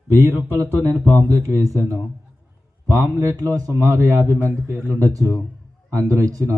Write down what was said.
1000 రూపాయలతో నేను పాంప్లెట్లు వేశాను. పాంప్లెట్లో సుమారు 50 మంది పేర్లు ఉండొచ్చు. అందులో ఇచ్చిన.